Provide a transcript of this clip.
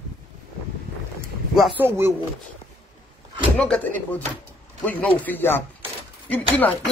You are so wayward. You no get anybody wey you no fit yab. You na.